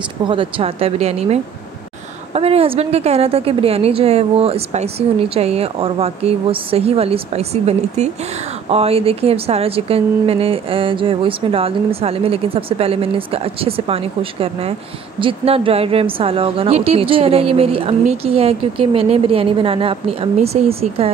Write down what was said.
बहुत अच्छा आता है बिरयानी में। और मेरे हस्बैंड का कहना था कि बिरयानी जो है वो स्पाइसी होनी चाहिए और वाकई वो सही वाली स्पाइसी बनी थी। और ये देखिए अब सारा चिकन मैंने जो है वो इसमें डाल दूँगी मसाले में, लेकिन सबसे पहले मैंने इसका अच्छे से पानी खुश्क करना है। जितना ड्राई ड्राई मसाला होगा ना, ये टिप जो है ना ये मेरी अम्मी की है, क्योंकि मैंने बिरयानी बनाना अपनी अम्मी से ही सीखा है।